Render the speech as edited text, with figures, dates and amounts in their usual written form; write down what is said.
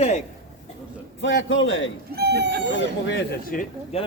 Twoja kolej. Mogę powiedzieć. Ja.